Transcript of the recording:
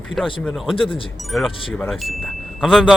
필요하시면 언제든지 연락 주시기 바라겠습니다. 감사합니다.